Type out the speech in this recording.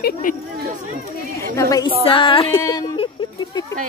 Napay isa.